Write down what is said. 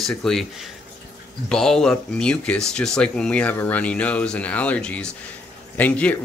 Basically ball up mucus, just like when we have a runny nose and allergies, and get